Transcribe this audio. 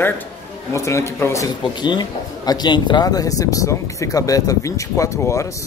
Certo? Mostrando aqui pra vocês um pouquinho. Aqui a entrada, a recepção, que fica aberta 24 horas.